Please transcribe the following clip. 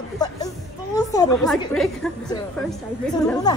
यस्तो साह्रो। Heartbreak. First heartbreak.